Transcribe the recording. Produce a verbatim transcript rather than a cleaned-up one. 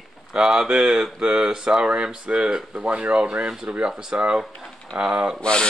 Uh, they're the sale rams, they're the one-year-old rams that'll be up for sale uh, later.